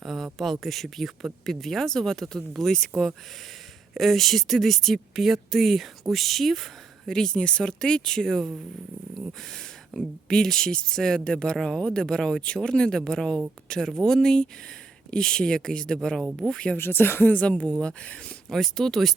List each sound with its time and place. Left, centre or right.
0.0 s a sound: centre
0.3 s speech: centre
3.9 s speech: centre
7.1 s speech: centre
9.9 s speech: centre
10.2 s speech: centre
16.0 s speech: centre
16.4 s speech: right
16.7 s speech: left
17.4 s speech: left
18.5 s speech: centre